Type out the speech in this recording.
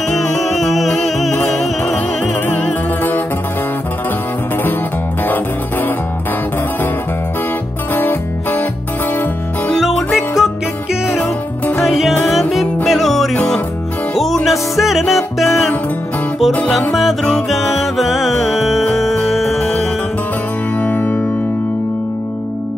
Lo único que quiero allá en mi velorio, una serenata por la madrugada.